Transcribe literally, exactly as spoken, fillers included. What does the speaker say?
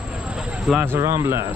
Las Ramblas.